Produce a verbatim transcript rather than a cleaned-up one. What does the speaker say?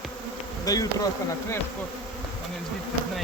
Даю трохи на кришку, вони звідти з неї.